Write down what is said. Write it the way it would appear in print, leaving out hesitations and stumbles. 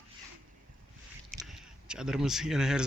Çadırımız yine her